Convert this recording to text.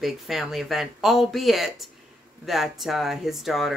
Big family event, albeit that his daughter